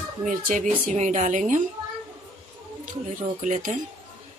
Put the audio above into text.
मिर्चें भी इसी में ही डालेंगे हम, थोड़े रोक लेते हैं।